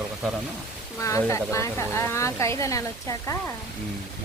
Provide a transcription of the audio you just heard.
ఒకసారి మాకు ఐదో నెల వచ్చాక.